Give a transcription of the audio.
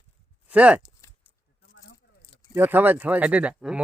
છે. જો થવા થવા. દાદા.